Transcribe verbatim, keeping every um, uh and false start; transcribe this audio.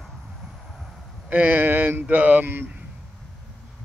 And um,